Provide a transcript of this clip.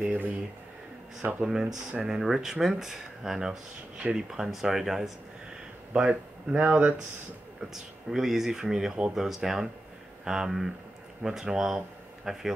Daily supplements and enrichment. I know, shitty pun, sorry guys. But now it's really easy for me to hold those down. Once in a while, I feel